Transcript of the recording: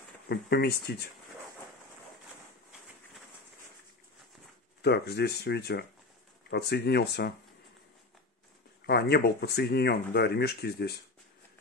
Поместить. Так, здесь, видите, отсоединился. А, не был подсоединен, да, ремешки здесь.